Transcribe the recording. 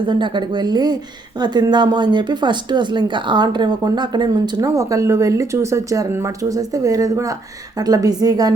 అక్కడికి వెళ్ళి తిందాము అని చెప్పి ఫస్ట్ అసలు ఇంకా ఆర్డర్ ఇవ్వకుండా అక్కడే నుంచున్నాం. ఒకళ్ళు వెళ్ళి చూసి వచ్చారనమాట. చూసేస్తే వేరేది కూడా అట్లా బిజీగానే.